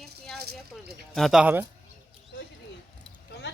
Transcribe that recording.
হ্যাঁ, তা হবে।